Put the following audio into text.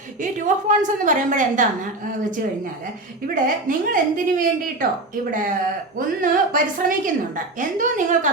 ഈ two of wands എന്ന് പറയുമ്പോൾ എന്താണെന്ന് വെച്ച് കഴിഞ്ഞാൽ, ഇവിടെ നിങ്ങൾ എന്തിനു വേണ്ടിയിട്ടോ ഇവിടെ ഒന്ന് പരിശ്രമിക്കുന്നുണ്ട്. എന്തോ നിങ്ങൾക്ക്.